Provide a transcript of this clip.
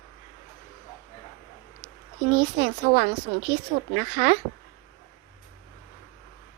ทีนี้แสงสว่างสูงที่สุดนะคะ